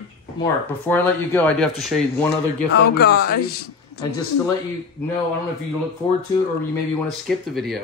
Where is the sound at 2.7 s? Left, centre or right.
Left.